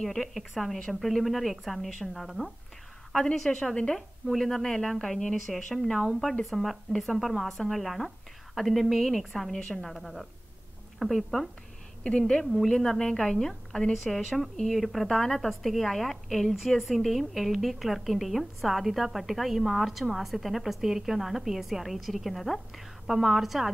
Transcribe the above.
ഈ ഒരു examination, preliminary examination നടന്നു. അതിനുശേഷം അതിന്റെ മൂല്യനിർണ്ണയം എല്ലാം കഴിഞ്ഞതിന് ശേഷം നവംബർ, ഡിസംബർ മാസങ്ങളിലാണ് അതിന്റെ മെയിൻ എക്സാമിനേഷൻ നടന്നത്. അപ്പോൾ ഇപ്പം ഇതിന്റെ മൂല്യനിർണ്ണയം കഴിഞ്ഞ് അതിനുശേഷം ഈ ഒരു പ്രധാന തസ്തികയായ LGSന്റെയും LD ക്ലർക്കിന്റെയും സാധ്യതാ പട്ടിക ഈ മാർച്ച് മാസത്തിൽ തന്നെ പ്രസിദ്ധീകരിക്കുമെന്നാണ് PSC അറിയിച്ചിരിക്കുന്നത്. അപ്പോൾ മാർച്ച്